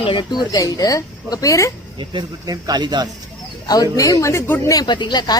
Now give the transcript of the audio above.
எங்களோட tour guide. உங்க பேரு? என் பேர் குட் நேம் காளிதாஸ். அவர் நேம் வந்து குட் நேம் பாத்தீங்களா?